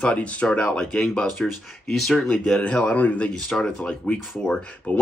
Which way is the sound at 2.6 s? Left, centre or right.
Left.